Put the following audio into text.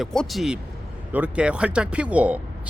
꽃이 이렇게 활짝 피고.